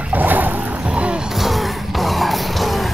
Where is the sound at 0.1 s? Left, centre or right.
Right.